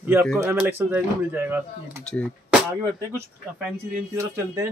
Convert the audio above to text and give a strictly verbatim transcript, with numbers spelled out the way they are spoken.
ये आपको M L XL size में मिल जाएगा ये भी। ठीक। आगे बढ़ते हैं, कुछ फैंसी रेंज की तरफ चलते हैं।